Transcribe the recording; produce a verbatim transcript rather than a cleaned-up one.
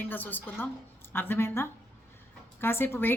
చూసుకుందాం. అర్థమైందా? కాసేపు వెయిట్.